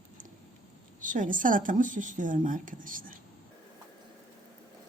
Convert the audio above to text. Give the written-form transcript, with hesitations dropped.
Şöyle salatamı süslüyorum arkadaşlar.